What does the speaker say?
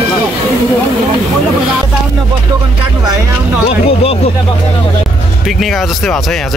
Picnic आए जस्तै भएको छ यहाँ चाहिँ।